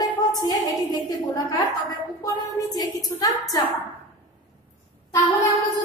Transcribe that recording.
হচ্ছে এটি দেখতে গোলাকার, তবে উপরে ও নিচে কিছুটা চাপা। তাহলে আমরা